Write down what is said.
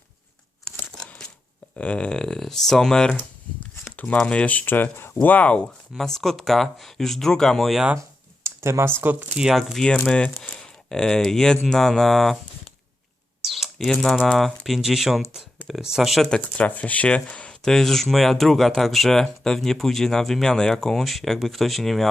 Sommer. Tu mamy jeszcze. Wow! Maskotka. Już druga moja. Te maskotki, jak wiemy, jedna na 50 saszetek trafia się. To jest już moja druga, także pewnie pójdzie na wymianę jakąś, jakby ktoś nie miał.